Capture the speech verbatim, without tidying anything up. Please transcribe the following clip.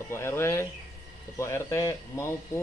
Ketua R W, Ketua R T maupun.